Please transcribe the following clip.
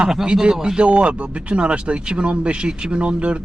Bir de o var. Bütün araçlar 2015'i, 2014.